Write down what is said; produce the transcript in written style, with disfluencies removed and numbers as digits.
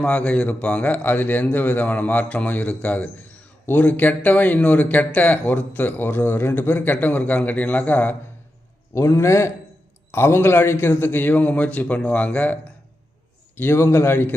இருப்பாங்க. அதில் எந்த விதமான மாற்றமும் இருக்காது. ஒரு கெட்டவன் இன்னொரு கெட்ட ஒரு ரெண்டு பேர் கெட்டவங்க இருக்காங்க கேட்டிங்கனாக்கா, ஒன்று அவங்கள அழிக்கிறதுக்கு இவங்க முயற்சி பண்ணுவாங்க, இவங்களை அழிக்க.